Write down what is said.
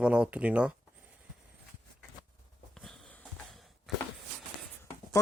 Zwana otulina.